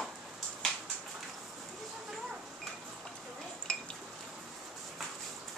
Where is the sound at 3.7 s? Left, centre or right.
Centre.